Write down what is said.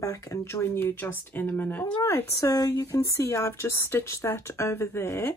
Back and join you just in a minute. All right, so you can see I've just stitched that over there.